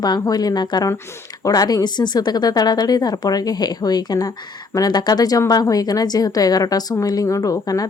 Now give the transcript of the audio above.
ᱵᱟᱝ ᱦᱩᱭ ᱞᱮᱱᱟ, ᱠᱟᱨᱚᱱ ᱚᱲᱟᱜ ᱨᱤᱧ ᱤᱥᱤᱱ ᱥᱟᱹᱛ ᱠᱟᱫᱟ ᱛᱟᱲᱟᱛᱟᱲᱤ, ᱛᱟᱨᱯᱚᱨᱮ ᱜᱮ ᱦᱮᱡ ᱦᱩᱭ ᱠᱟᱱᱟ᱾ ᱢᱟᱱᱮ ᱫᱟᱠᱟ ᱫᱚ ᱡᱚᱢ ᱵᱟᱝ ᱦᱩᱭ ᱠᱟᱱᱟ, ᱡᱮᱦᱮᱛᱩ 11ᱴᱟ ᱥᱚᱢᱚᱭ ᱞᱤᱧ ᱩᱰᱩᱠ ᱟᱠᱟᱱᱟ᱾